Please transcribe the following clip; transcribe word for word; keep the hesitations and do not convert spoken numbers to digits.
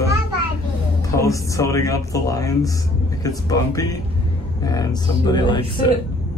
Posts holding up the lines, it gets bumpy, and somebody likes it.